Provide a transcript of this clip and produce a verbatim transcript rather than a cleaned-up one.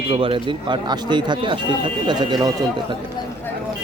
শুক্রবারের দিন পাট আসতেই থাকে, আসতেই থাকে, বেচা কেনাও চলতে থাকে।